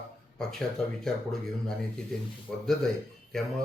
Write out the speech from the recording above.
पक्षाचा विचार पुढे घेऊन जाण्याची त्यांची पद्धत आहे. त्यामुळं.